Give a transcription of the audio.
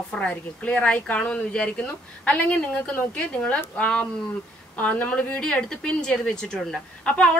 ഓഫറായിരിക്കും. Clear ആയി കാണുമെന്ന് വിചാരിക്കുന്നു. അല്ലെങ്കിൽ നിങ്ങൾക്ക് നോക്കി നിങ്ങൾ നമ്മൾ വീഡിയോ എടുത്ത് പിൻ ചെയ്ത് വെച്ചിട്ടുണ്ട്. അപ്പോൾ.